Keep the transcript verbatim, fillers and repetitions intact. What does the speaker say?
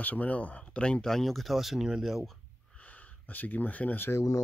Más o menos treinta años que estaba ese nivel de agua. Así que imagínense uno.